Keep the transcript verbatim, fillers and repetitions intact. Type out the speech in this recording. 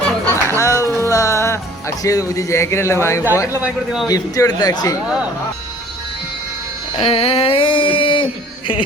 അല്ലാ. അക്ഷയ് പുതിയ ജാക്കറ്റെല്ലാം വാങ്ങിപ്പോ ഗിഫ്റ്റ് കൊടുത്ത അക്ഷയ്. ഏയ്.